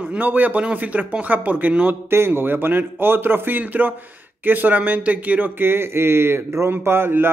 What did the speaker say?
No voy a poner un filtro esponja porque no tengo. Voy a poner otro filtro que solamente quiero que rompa